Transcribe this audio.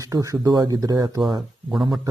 ಎಷ್ಟು ಶುದ್ಧವಾಗಿದ್ರೆ ಅಥವಾ ಗುಣಮಟ್ಟ.